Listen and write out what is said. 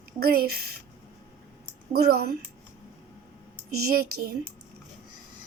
Griff, Grom, Jackie.